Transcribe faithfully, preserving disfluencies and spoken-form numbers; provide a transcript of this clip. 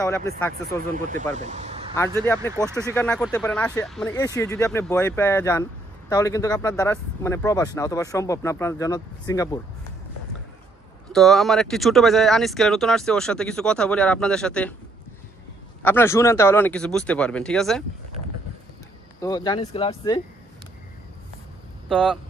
তাহলে আপনি সাকসেস অর্জন করতে পারবেন। আর যদি আপনি কষ্ট স্বীকার না করতে পারেন, আসে মানে এসে যদি আপনি ভয় পেয়ে যান, তাহলে কিন্তু আপনার দ্বারা মানে প্রবাস না অথবা সম্ভব না আপনার জন্য সিঙ্গাপুর। তো আমার একটি ছোটো ভাই যায় আনস্কেলে নতুন আসছে, ওর সাথে কিছু কথা বলি আর আপনাদের সাথে আপনারা শুনেন, তাহলে অনেক কিছু বুঝতে পারবেন, ঠিক আছে? তো জানিস স্কেল আসছে, তো।